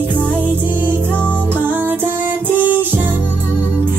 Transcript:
ใครที่เข้ามาแทนที่ฉัน